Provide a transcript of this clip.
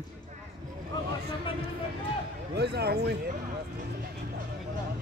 2-1, hein?